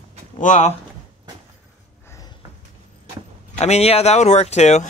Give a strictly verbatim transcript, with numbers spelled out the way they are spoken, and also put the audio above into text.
Well, I mean, yeah, that would work too.